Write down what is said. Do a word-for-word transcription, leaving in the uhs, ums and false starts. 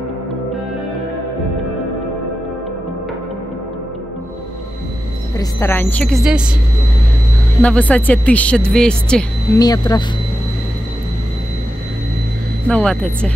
Ресторанчик здесь на высоте тысяча двести метров. Ну вот эти.